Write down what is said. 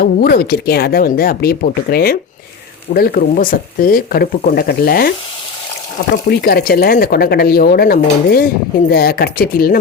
ஊற வச்சுருக்கேன். அதை வந்து அப்படியே போட்டுக்கிறேன். உடலுக்கு ரொம்ப சத்து கருப்பு கொண்டக்கடலை. அப்புறம் புளி கரைச்சலை இந்த கொண்டக்கடலையோடு நம்ம வந்து இந்த கற்சட்டியில்.